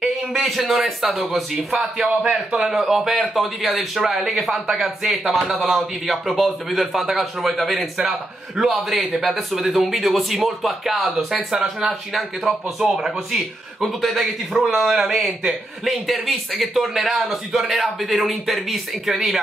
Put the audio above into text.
E invece non è stato così. Infatti ho aperto la notifica del cellulare, lei che Fantagazzetta mi ha mandato la notifica. A proposito, video del Fantacalcio lo volete avere in serata, lo avrete. Per adesso vedete un video così molto a caldo, senza ragionarci neanche troppo sopra, così, con tutte le idee che ti frullano nella mente, le interviste che torneranno, si tornerà a vedere un'intervista incredibile.